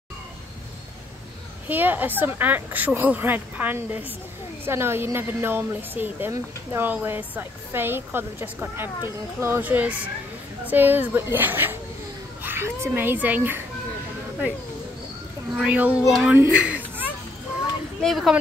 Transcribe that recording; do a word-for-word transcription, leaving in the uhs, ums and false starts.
Here are some actual red pandas. So I know you never normally see them. They're always like fake or they've just got empty enclosures. Zoos, but yeah. Wow, it's amazing. Like, real one. Leave a comment.